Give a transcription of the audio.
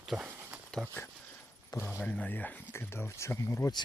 То так правильно я кидав в цьому році.